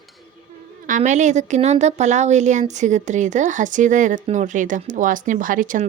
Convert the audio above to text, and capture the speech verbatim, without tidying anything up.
ಆಮೇಲೆ ಇದಕ್ಕೆ ಇನ್ನೊಂದು ಪಲಾವ್ ಎಲೆ ಅಂತ ಸಿಗುತ್ತೆ ರೀ. ಇದು ಹಸಿದ ಇರುತ್ತೆ ನೋಡ್ರಿ. ಇದು ವಾಸನೆ ಭಾರಿ ಚಂದ.